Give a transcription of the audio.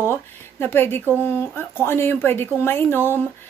Na pwede kong, kung ano yung pwede kong mainom.